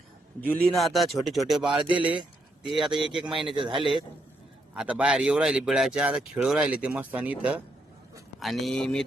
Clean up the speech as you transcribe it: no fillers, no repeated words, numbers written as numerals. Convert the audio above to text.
जुलीनं आता छोटे छोटे बाळ दिले, ते आता एक एक महिन्याचे झालेत. आता बाहेर येऊ राहिले बिळाच्या, आता खेळू राहिले ते मस्त आणि इथं. आणि मी.